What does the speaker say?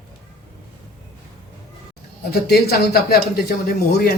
आता तेल चांगलं तापले, आपण त्याच्यामध्ये मोहरी.